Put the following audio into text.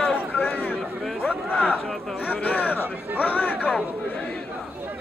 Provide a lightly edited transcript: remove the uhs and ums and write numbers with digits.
Україна! Одна, єдина, велика!